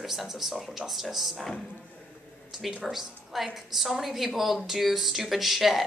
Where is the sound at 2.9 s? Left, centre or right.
Centre.